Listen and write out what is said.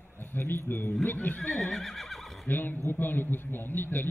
La famille de Le Costaud, hein. Gagnant le groupe 1, Le Costaud en Italie.